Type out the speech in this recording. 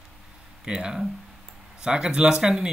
Oke ya. Saya akan jelaskan ini.